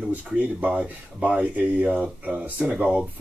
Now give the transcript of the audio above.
It was created by a synagogue.